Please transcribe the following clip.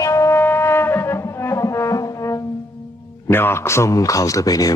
Ne aklım kaldı benim.